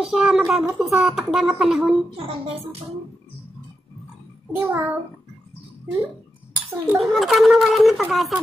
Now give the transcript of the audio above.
Siya mag-abot na sa takda nga panahon. Nag-advise ako. Di wow. Hmm? Huwag kang mawalan ng pag-asa.